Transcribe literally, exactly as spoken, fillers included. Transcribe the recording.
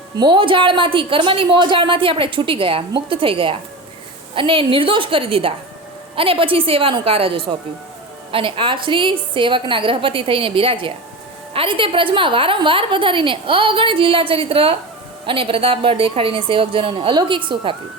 મોહજાળમાંથી, કર્મની મોહજાળમાંથી આપણે છૂટી ગયા, મુક્ત થઈ ગયા અને નિર્દોષ કરી દીધા અને પછી સેવાનું કારજ સોંપ્યું અને આ શ્રી સેવકના ગ્રહપતિ થઈને બિરાજ્યા. આ રીતે પ્રજમાં વારંવાર પધારીને અગણિત લીલા ચરિત્ર અને પ્રતાપબળ દેખાડીને સેવકજનોને અલૌકિક સુખ આપ્યું.